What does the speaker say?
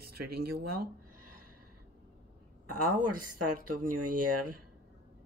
Is treating you well. Our start of new year.